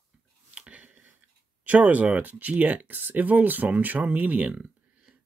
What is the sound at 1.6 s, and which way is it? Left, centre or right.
Speech, right.